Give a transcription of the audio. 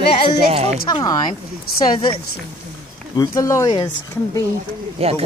It a little time so that the lawyers can be. Yeah.